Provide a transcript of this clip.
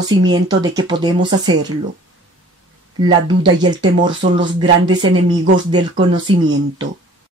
Conocimiento de que podemos hacerlo. La duda y el temor son los grandes enemigos del conocimiento.